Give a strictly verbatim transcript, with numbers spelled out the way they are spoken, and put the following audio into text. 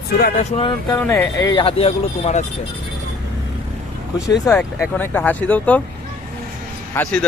সূরাটা শোনানোর কারণে এই হাদিয়াগুলো তোমার আজকে। খুশি হয়েছো? এখন একটা হাসি দাও তো, হাসি দাও।